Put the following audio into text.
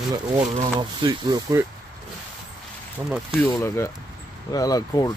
Let the water run off the seat real quick. How much fuel I got? I got like a quarter.